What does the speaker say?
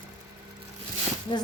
Не.